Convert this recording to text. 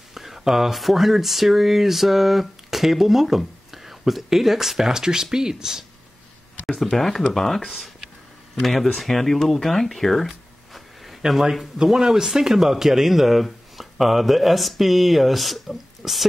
400 series cable modem with 8x faster speeds. Here's the back of the box, and they have this handy little guide here. And like the one I was thinking about getting, the SB